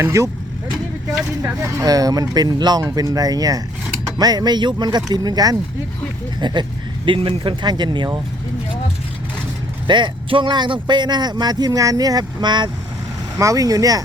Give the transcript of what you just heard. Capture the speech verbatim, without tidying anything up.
มันยุบ แล้วทีนี้ไปเจอดินแบบเนี้ยดิน เออ มันเป็นร่องเป็นอะไรเงี้ย ไม่ไม่ยุบมันก็ติดเหมือนกัน ดินดินดิน ดินมันค่อนข้างจะเหนียว ดินเหนียวครับ แต่ช่วงล่างต้องเป๊ะนะฮะ มาทีมงานนี้ครับ มา มาวิ่งอยู่เนี่ย